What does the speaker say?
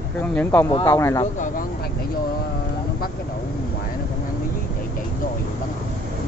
Những con bồ câu này là trước rồi con Thành này vô nó bắt cái đậu ngoại nó còn ăn ở dưới chạy chạy rồi bắn.